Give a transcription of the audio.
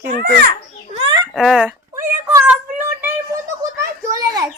কিন্তু। হ্যাঁ। ওই দেখো, আপলোডের মতো কোথায় চলে গেছে।